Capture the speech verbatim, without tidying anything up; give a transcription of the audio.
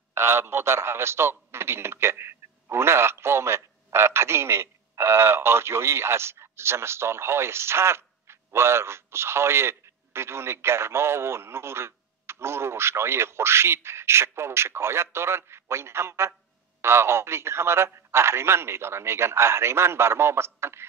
ما در اوستا ببینیم که گونه اقوام قدیم آریایی از زمستان‌های سرد و روزهای بدون گرما و نور نور و روشنایی خورشید شکوه و شکایت دارن و این همه عامل این همه را اهریمن می‌دانن. می‌گن اهریمن بر ما مثلا.